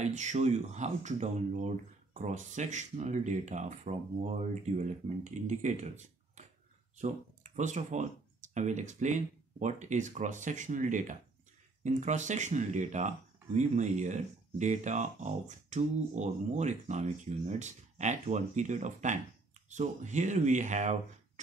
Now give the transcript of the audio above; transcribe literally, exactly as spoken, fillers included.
I will show you how to download cross-sectional data from World Development Indicators. So first of all, I will explain what is cross-sectional data. In cross-sectional data, we measure data of two or more economic units at one period of time. So here we have